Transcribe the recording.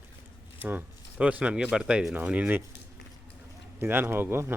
ಹಾಂ, ತೋರಿಸು ನಮಗೆ, ಬರ್ತಾ ಇದ್ದೀವಿ ನಾವು. ನಿನ್ನೆ ನಿಧಾನ ಹೋಗು.